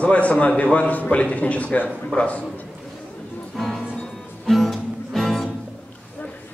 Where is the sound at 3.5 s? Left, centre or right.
Centre.